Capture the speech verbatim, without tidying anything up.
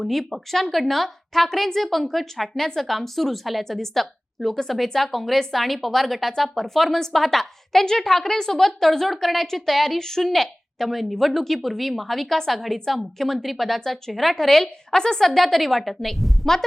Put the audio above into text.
दोन्ही पक्षांकडनं ठाकरेंचे पंख छाटण्याचं काम सुरू झाल्याचं दिसतं. लोकसभेचा काँग्रेसचा आणि पवार गटाचा परफॉर्मन्स पाहता त्यांची ठाकरेंसोबत तडजोड करण्याची तयारी शून्य आहे. त्यामुळे निवडणुकीपूर्वी महाविकास आघाडीचा मुख्यमंत्री पदाचा चेहरा ठरेल असं सध्या तरी वाटत नाही. मात्र.